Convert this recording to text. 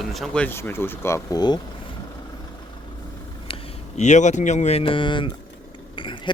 참고해 주시면 좋으실 것 같고, 2열 같은 경우에는.